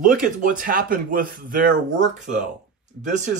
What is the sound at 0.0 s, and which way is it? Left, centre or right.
Speech, right.